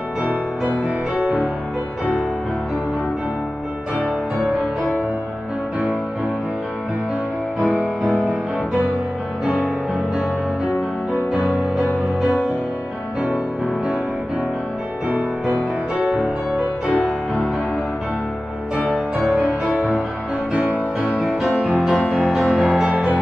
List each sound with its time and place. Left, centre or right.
0.8 s music: right
15.0 s music: right
18.9 s music: centre
19.3 s music: right
21.4 s music: centre
22.8 s music: right